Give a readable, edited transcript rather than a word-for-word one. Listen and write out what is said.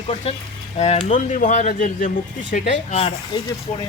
করছেন নন্দী মহারাজের যে মূর্তি সেটাই। আর এই যে পড়ে।